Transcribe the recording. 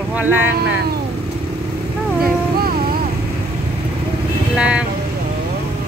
Hoa lan nè. Lan.